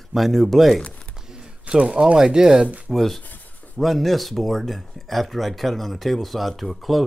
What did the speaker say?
my new blade. So all I did was run this board after I'd cut it on a table saw to a